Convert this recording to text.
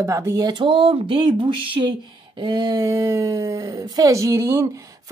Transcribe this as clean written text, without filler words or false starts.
بعضياتهم، débauchés فاجرين.